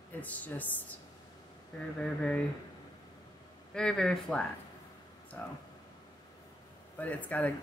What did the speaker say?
It's just very, very, very, very, very flat. So, but it's got a